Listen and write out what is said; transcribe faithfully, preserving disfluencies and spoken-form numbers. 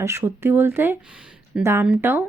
আর সত্যি বলতে দামটাও।